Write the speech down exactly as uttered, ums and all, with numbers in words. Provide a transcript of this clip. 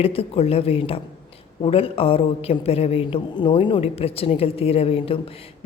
எடுத்துக்கொள்ள வேண்டாம். உடல் ஆரோக்கியம் பெற வேண்டும், நோய் நொடி பிரச்சனைகள் தீர வேண்டும்.